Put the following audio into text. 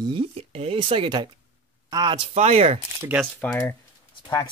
A Psychic type. Ah, it's fire! Should have guessed fire. This pack's